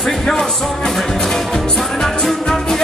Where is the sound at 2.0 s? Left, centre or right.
Centre.